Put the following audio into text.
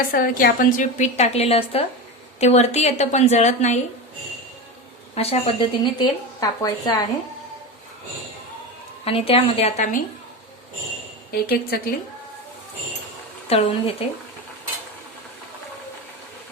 कसं की आपण जे पीठ टाकलेलं असतं ते वरती येतं पण जळत नाही. अशा पद्धतीने तेल तापवायचं आहे आणि त्यामध्ये आता मी एक एक चकली तळून घेते.